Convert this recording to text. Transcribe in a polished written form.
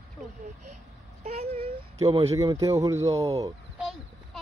今日も一生懸命手を振るぞ。